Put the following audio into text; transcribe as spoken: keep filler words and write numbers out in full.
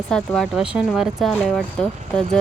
सातवा आठवा शनिवार चालू आहे वाटतं. तर जर.